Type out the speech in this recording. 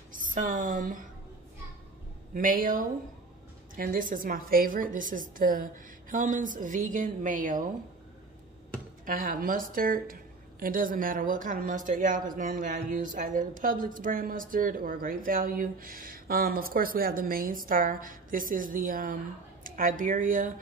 Some mayo, and this is my favorite. This is the Hellmann's vegan mayo. I have mustard. It doesn't matter what kind of mustard, y'all, because normally I use either the Publix brand mustard or Great Value. Of course, we have the main star. This is the Iberia.